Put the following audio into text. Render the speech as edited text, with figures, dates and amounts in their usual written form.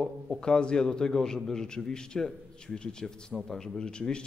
okazja do tego, żeby rzeczywiście ćwiczyć się w cnotach, żeby rzeczywiście